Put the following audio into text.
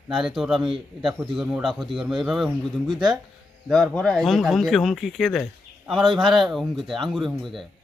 নাহলে তোর আমি এটা ক্ষতি করবো, ওটা ক্ষতি করবো, এইভাবে হুমকি ধুমকি দেয়। দেওয়ার পরে এই যে হুমকি কে দেয়? আমার ওই ভাড়া হুমকি দেয়, আঙ্গুরে হুমকি দেয়।